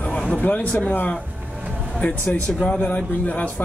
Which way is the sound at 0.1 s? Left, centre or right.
Centre.